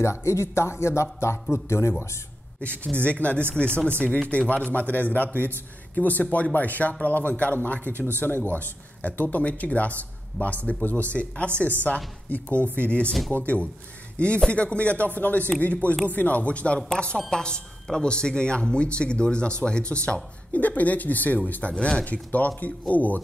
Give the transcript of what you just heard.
Editar e adaptar para o teu negócio. Deixa eu te dizer que na descrição desse vídeo tem vários materiais gratuitos que você pode baixar para alavancar o marketing do seu negócio. É totalmente de graça, basta depois você acessar e conferir esse conteúdo. E fica comigo até o final desse vídeo, pois no final eu vou te dar o passo a passo para você ganhar muitos seguidores na sua rede social, independente de ser o Instagram, TikTok ou outro.